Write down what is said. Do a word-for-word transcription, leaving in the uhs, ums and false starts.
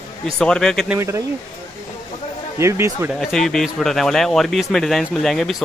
ये सौ रुपये का कितने मीटर है ये? ये भी बीस फुट है। अच्छा, ये बीस फुट रहने वाला है। और भी इसमें डिज़ाइन मिल जाएंगे अभी।